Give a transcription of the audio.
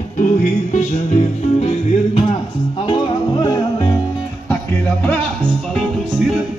O Rio de Janeiro, fevereiro e março. Alô, alô, alô. Aquele abraço, falou torcida do